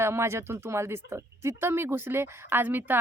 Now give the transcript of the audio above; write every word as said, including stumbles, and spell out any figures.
माझ्यातून तुम्हाला दिसतं. तिथं मी घुसले. आज मी.